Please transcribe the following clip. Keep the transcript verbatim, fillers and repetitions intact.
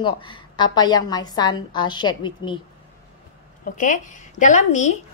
Apa yang my son uh, shared with me. Okay, dalam ni.